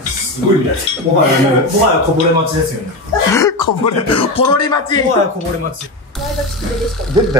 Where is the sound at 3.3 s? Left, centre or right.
Centre.